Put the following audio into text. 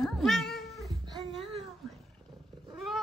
Hello.